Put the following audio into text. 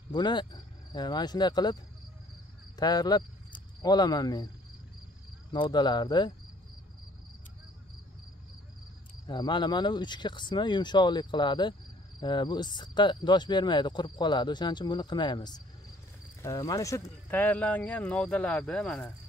Buni mana shunday qilib tayyorlab olaman men novdalarni. Mana bu uchki qismi yumshoqlik qiladi. Bu issiqqa dosh bermaydi, qurib qoladi. O'shaning uchun buni qilmaymiz. Mana shu tayyorlangan novdalarni mana.